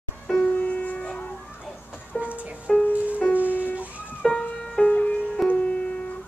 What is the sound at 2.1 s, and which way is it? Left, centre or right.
Music, right.